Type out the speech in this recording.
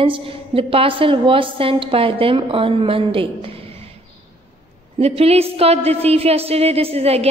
The parcel was sent by them on Monday. The police caught the thief yesterday. This is again.